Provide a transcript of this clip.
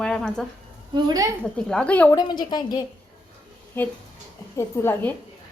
बाळा माझं. एवढे? प्रतीकला. अगं एवढे म्हणजे काय, घे हे, हे तुला घे.